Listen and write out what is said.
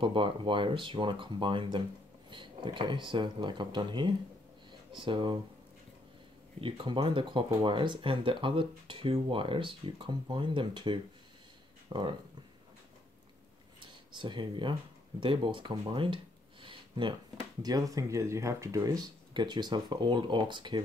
Copper wires, you want to combine them. Okay, so like I've done here. So you combine the copper wires and the other two wires, you combine them too. Alright, so here we are, they both combined. Now the other thing that you have to do is get yourself an old aux cable.